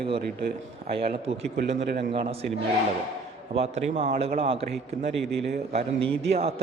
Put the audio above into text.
കയറിയിട്ട് അയാളെ തൂക്കിക്കൊല്ലുന്നൊരു രംഗമാണ് ആ സിനിമയിലുള്ളത്. അപ്പോൾ അത്രയും ആളുകൾ ആഗ്രഹിക്കുന്ന രീതിയിൽ, കാരണം നീതി.